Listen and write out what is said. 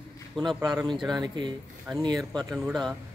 పునః ప్రారంభించడానికి అన్ని ఏర్పాట్లను కూడా.